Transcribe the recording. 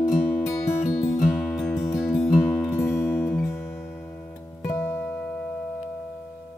(no speech)